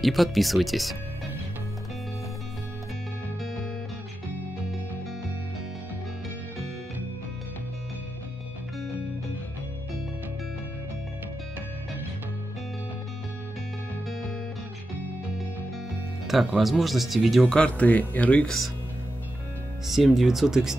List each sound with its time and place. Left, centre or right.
0.0 s speech: centre
16.3 s music: centre
16.6 s speech: centre
17.5 s speech: left
19.9 s speech: centre